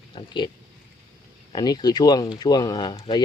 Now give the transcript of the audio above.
สังเกต อันนี้คือช่วงระยะ